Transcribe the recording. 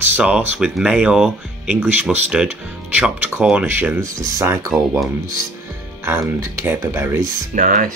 Sauce with mayo, English mustard, chopped cornichons, the psycho ones, and caperberries. Nice.